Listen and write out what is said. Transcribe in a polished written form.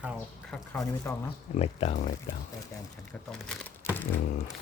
ข้าวนี่ไม่ต้องเนาะ ไม่ต้องไม่ต้อง แต่อาจารย์ฉันก็ต้อง อืม